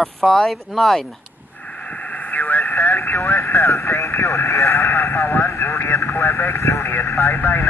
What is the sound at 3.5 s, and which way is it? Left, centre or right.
Speech, left.